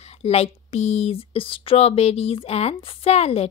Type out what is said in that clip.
like peas, strawberries and salad.